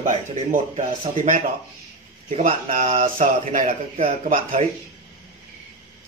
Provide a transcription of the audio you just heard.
7 cho đến 1 cm đó. Thì các bạn sờ thế này là các bạn thấy.